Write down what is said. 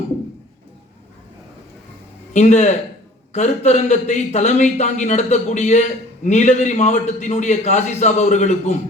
இந்த கருத்தரங்கத்தை தலைமை தாங்கி நடத்தக்கூடிய நீலகிரி மாவட்டத்தினுடைய காசி சாப் அவர்களுக்கும்.